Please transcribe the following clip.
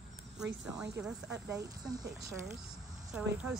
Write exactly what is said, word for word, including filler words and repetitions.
Recently give us updates and pictures. So we posted.